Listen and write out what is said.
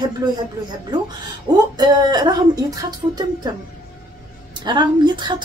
يهبلوا يهبلوا يهبلوا، وراهم يتخطفوا تمتم، راهم يتخطفوا.